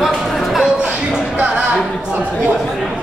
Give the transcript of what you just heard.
Bullshit do caralho, essa porra.